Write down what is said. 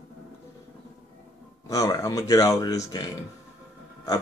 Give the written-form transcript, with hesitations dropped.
Alright, I'm gonna get out of this game.